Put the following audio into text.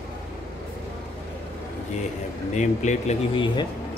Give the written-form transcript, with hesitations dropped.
ये है name plate लगी हुई है।